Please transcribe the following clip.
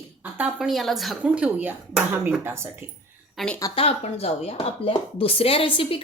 आता आपण याला झाकून ठेवूया 10 मिनिटासाठी आणि आता आपण जाऊया आपल्या दुसऱ्या रेसिपी.